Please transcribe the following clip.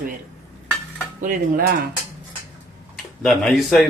வேறு. புரியுதுங்களா? இந்த நைஸாக.